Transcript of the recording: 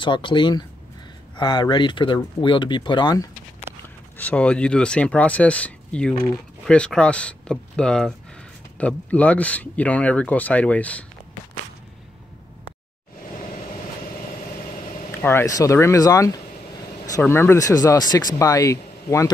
It's all clean, ready for the wheel to be put on. So you do the same process. You crisscross the lugs. You don't ever go sideways. All right, so the rim is on. So remember, this is a 6 by 1.